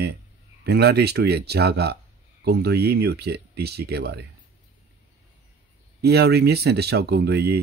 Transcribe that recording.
ဘင်္ဂလားဒေ့ရှ်တို့ရဲ့ကြားက ကုန်သွယ်ရေးမြို့အဖြစ် တည်ရှိခဲ့ပါတယ်။ ဧရာဝတီမြစ်စဉ်တလျှောက် ကုန်သွယ်ရေး။